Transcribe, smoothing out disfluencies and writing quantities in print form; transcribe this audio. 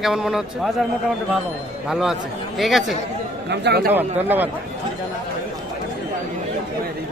কেমন মনে হচ্ছে? বাজার মোটামুটি ভালো। ভালো আছে, ঠিক আছে, ধন্যবাদ ধন্যবাদ।